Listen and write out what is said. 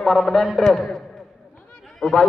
Permanent.